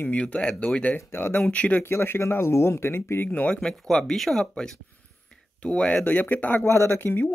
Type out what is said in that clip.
Mil, tu é doido, é? Ela dá um tiro aqui, ela chega na lua, não tem nem perigo não. Olha como é que ficou a bicha, rapaz. Tu é doido, é porque tava guardada aqui mil.